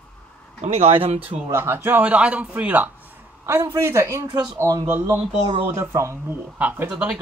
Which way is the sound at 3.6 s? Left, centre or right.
Right.